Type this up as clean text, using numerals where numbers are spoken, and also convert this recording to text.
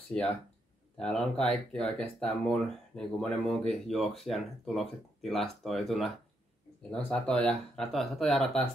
Ja täällä on kaikki oikeastaan mun, niin kuin monen muunkin juoksijan tulokset tilastoituna. Siellä on satoja.